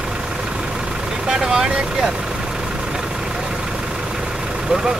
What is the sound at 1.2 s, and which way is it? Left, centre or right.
Speech, centre.